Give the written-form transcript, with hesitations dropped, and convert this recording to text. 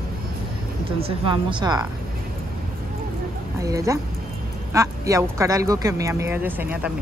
Entonces vamos a ir allá. Ah, y a buscar algo que mi amiga Yesenia también.